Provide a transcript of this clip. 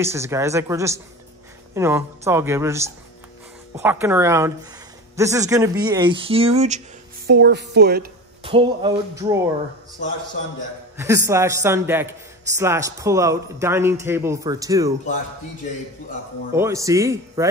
Guys, like we're just, you know, it's all good. We're just walking around. This is going to be a huge 4-foot pull-out drawer slash sundeck slash sundeck slash pull-out dining table for two. Slash DJ platform. Oh, see, right?